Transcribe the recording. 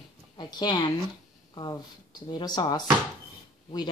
A can of tomato sauce.